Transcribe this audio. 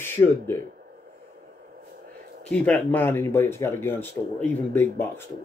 Should do. Keep that in mind, anybody that's got a gun store, even big box stores.